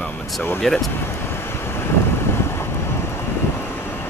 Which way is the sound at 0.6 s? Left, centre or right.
Centre.